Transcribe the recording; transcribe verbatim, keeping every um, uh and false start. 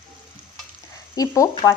இப்போது.